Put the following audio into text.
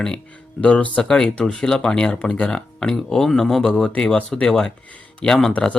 दररोज सकाळी तुळशीला पाणी अर्पण करा आणि ओम नमो भगवते वासुदेवाय या मंत्राचा.